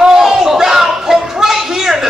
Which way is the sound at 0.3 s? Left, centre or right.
Centre.